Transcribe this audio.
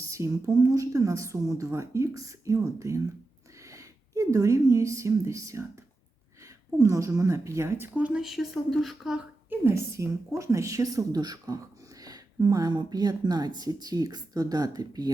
7 помножити на суму 2х і 1. І дорівнює 70. Помножимо на 5 кожне з чисел в дужках і на 7 кожне з чисел в дужках. Маємо 15х додати 5.